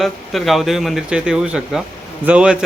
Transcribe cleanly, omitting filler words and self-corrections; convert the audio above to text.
तर गावदेवी मंदिरच्या इथे येऊ शकता, जवळच.